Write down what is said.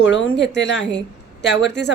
घोळवून घेतलेला आहे. त्यावरतीच.